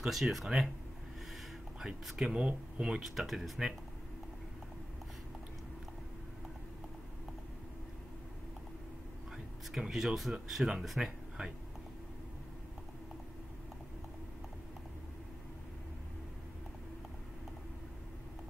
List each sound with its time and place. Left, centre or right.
0.0 s speech: centre
2.1 s speech: centre
3.0 s speech: centre
9.7 s speech: centre